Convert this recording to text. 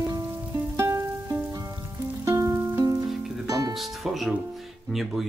Kiedy Pan Bóg stworzył niebo i